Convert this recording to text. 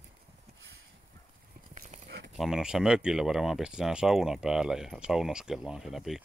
Mä oon menossa mökille, varmaan pistetään sauna päälle ja saunoskellaan siinä.